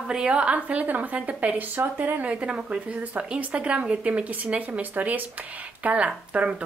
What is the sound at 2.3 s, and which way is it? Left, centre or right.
A woman's voice, right.